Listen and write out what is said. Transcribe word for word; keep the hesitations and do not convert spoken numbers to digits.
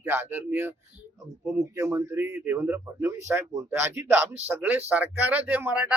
आदरणीय उपमुख्यमंत्री देवेंद्र फडणवीस साहेब बोलतोय, अजित, आम्ही सगळे सरकारच हे मराठा.